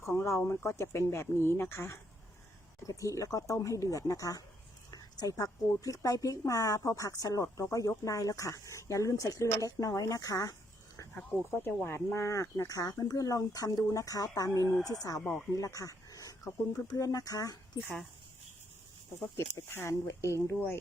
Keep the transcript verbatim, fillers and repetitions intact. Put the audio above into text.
ของเรามันก็จะเป็นแบบนี้นะคะ กะทิแล้วก็ต้มให้เดือดนะคะ ใส่ผักกูดพลิกไปพลิกมาพอผักสลดเราก็ยกได้แล้วค่ะ อย่าลืมใส่เกลือเล็กน้อยนะคะ ผักกูดก็จะหวานมากนะคะ เพื่อนๆลองทำดูนะคะ ตามเมนูที่สาวบอกนี้ละค่ะ ขอบคุณเพื่อนๆนะคะที่ค่ะ เราก็เก็บไปทานเองด้วย